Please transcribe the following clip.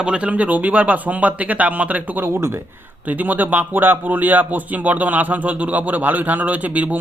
বলেছিলাম যে রবিবার বা সোমবার থেকে তাপমাত্রা একটু করে উঠবে। তো ইতিমধ্যে বাঁকুড়া, পুরুলিয়া, পশ্চিম বর্ধমান, আসানসোল, দুর্গাপুরে ভালোই ঠান্ডা রয়েছে। বীরভূম,